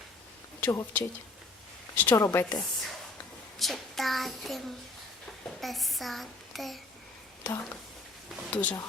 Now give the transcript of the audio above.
Чого вчить? Що робити? Читати, писати. Так, дуже.